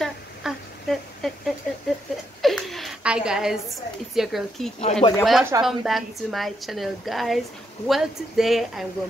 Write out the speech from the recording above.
Hi guys, it's your girl Kiki and welcome back to my channel, guys. Well, today I'm going